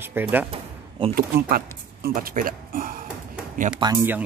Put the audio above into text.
Sepeda untuk empat sepeda. Ya, panjang.